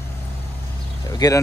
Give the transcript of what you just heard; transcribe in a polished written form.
We'll get